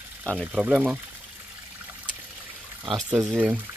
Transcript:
Dar nu-i problemă. Astăzi